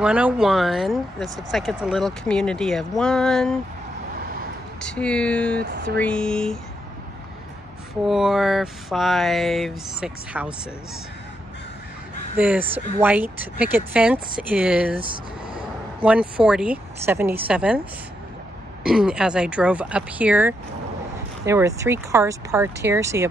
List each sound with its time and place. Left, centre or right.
0.0 s speech: centre
4.8 s speech: centre
5.6 s speech: right
5.9 s speech: centre
8.1 s speech: centre
12.4 s speech: centre
16.0 s speech: centre
18.9 s speech: centre